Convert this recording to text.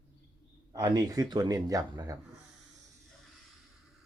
อันนี้คือตัวเน้นย้ำนะครับ